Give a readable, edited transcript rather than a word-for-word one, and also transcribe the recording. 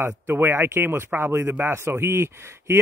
The way I came was probably the best. So he